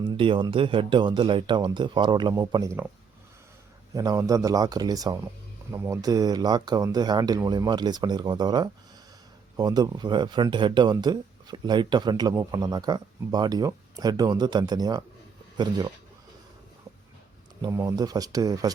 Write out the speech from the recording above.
வண்டியை வந்து ஹெட்டை வந்து லைட்டாக வந்து ஃபார்வர்டில் மூவ் பண்ணிக்கணும். ஏன்னா வந்து அந்த லாக் ரிலீஸ் ஆகணும். நம்ம வந்து லாக்கை வந்து ஹேண்டில் மூலிமா ரிலீஸ் பண்ணியிருக்கோம் தவிர, இப்போ வந்து ஃப்ரண்ட் ஹெட்டை வந்து லைட்டாக ஃப்ரண்ட்டில் மூவ் பண்ணனாக்கா பாடியும் ஹெட்டும் வந்து தனித்தனியாக பிரிஞ்சிடும். நம்ம வந்து ஃபஸ்ட்டு.